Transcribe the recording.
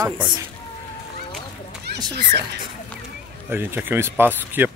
Isso. Mas tudo certo. A gente aqui é um espaço que é